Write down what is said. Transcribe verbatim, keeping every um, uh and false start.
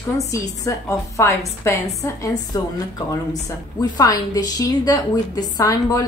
Consists of five spans and stone columns. We find the shield with the symbol.